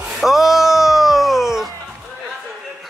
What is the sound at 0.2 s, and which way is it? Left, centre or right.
Music, centre.